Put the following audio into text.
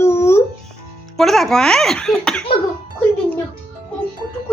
পড়ে থাকো। হ্যাঁ। খুলবেন না।